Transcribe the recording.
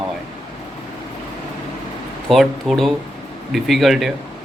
હોય. થોટ થોડો ડિફિકલ્ટ છે.